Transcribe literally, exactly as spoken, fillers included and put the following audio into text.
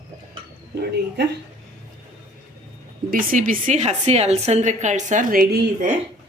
ನೋಡಿ, ಈಗ ಬಿಸಿ ಬಿಸಿ ಹಸಿ ಅಲಸಂದೆ ಕಾಳು ಸಾರು ರೆಡಿ ಇದೆ.